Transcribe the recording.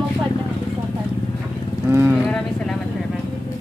Maraming salamat, Chairman.